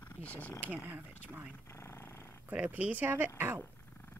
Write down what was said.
He says, you can't have it. It's mine. Could I please have it? Ow.